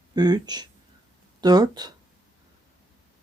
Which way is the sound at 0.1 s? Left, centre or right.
Centre.